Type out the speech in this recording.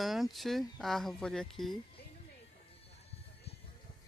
Árvore aqui.